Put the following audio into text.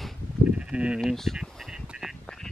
Here he is.